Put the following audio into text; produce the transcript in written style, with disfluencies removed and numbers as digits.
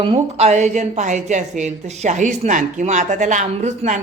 प्रमुख आयोजन पाहायचे असेल तर शाही स्नान किंवा आता त्याला अमृत स्नान.